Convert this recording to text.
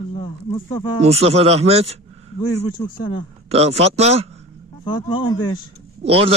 Mustafa. Mustafa Rahmet. Bu 1,5 sene. Tamam. Fatma? Fatma 15. Orada.